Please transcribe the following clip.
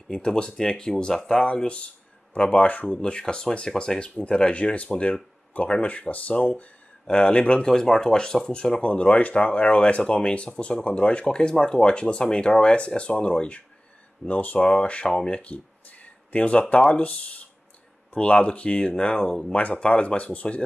Então você tem aqui os atalhos, para baixo notificações, você consegue interagir, responder qualquer notificação. Lembrando que é um smartwatch só funciona com Android, tá? O Wear OS atualmente só funciona com Android. Qualquer smartwatch lançamento Wear OS é só Android, não só a Xiaomi aqui. Tem os atalhos, pro lado aqui, né, mais atalhos, mais funções.